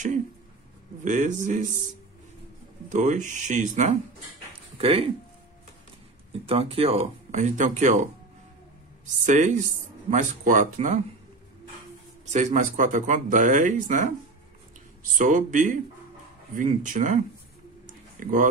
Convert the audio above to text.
Vezes 2x, né? Ok? Então, aqui, ó, a gente tem aqui, ó, 6 mais 4, né? 6 mais 4 é quanto? 10, né? Sobre 20, né? Igual a